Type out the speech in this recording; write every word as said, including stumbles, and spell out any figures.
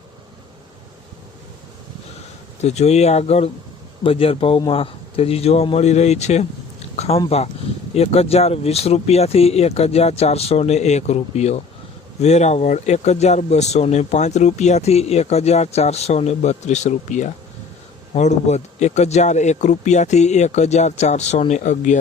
તો જોઈએ આગળ બજાર ભાવમાં તેજી જોવા મળી રહી છે. ખાંભા એક હજાર વીસ રૂપિયાથી એક હજાર ચારસો ને એક રૂપિયો. વેરાવળ એક હજાર બસો ને પાંચ રૂપિયાથી એક હજાર ચારસો ને બત્રીસ રૂપિયા. હળવદ એક હજાર એક રૂપિયાથી એક હજાર ચારસો ને અગિયાર.